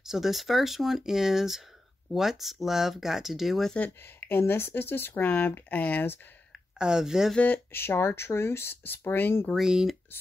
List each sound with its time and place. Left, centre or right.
0.0 s speech: centre
4.0 s speech: left
6.8 s speech: centre
7.3 s speech: left
7.7 s speech: left
9.6 s speech: centre